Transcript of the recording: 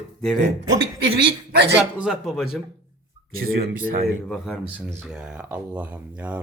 Deve. O bitmedi, bitmedi. Uzat uzat babacığım. Çiziyorum bir saniye. Deveye bir bakar mısınız ya? Allah'ım ya.